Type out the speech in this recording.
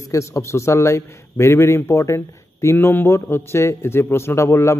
Sketch of social life, very very important. 3 নম্বর হচ্ছে যে প্রশ্নটা বললাম।